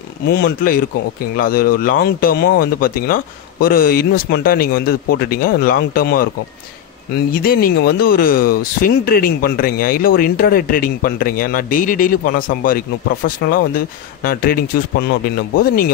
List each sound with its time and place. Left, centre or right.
0.3 s speech: left